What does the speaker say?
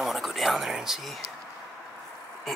I want to go down there and see.